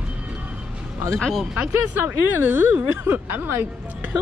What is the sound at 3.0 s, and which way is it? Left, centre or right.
Speech, right.